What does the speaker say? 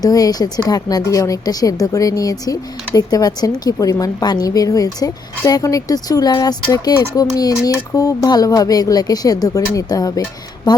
হয়ে এসেছে, ঢাকনা দিয়ে অনেকটা সেদ্ধ করে নিয়েছি। দেখতে পাচ্ছেন কি পরিমাণ পানি বের হয়েছে। তো এখন একটু চুলার আঁচটাকে কমিয়ে নিয়ে খুব ভালোভাবে এগুলাকে সেদ্ধ করে নিতে হবে।